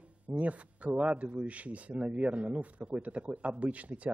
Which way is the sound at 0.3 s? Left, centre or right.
Right.